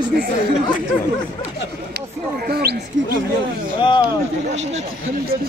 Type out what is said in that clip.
مسكين.